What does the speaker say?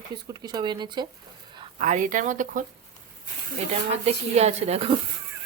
ফিস্কুট কি সব এনেছে। আর এটার মধ্যে খোল, এটার মধ্যে কি আছে দেখো।